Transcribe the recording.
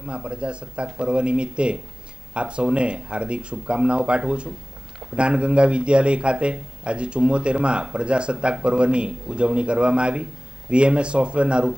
પ્રજાસત્તાક પર્વ નિમિત્તે આપ સૌને હાર્દિક શુભકામનાઓ પાઠવું છું. જ્ઞાનગંગા વિદ્યાલય ખાતે આજે 74માં પ્રજાસત્તાક પર્વની ઉજવણી કરવામાં આવી. વીએમએસ સોફ્ટવેરના રૂપ.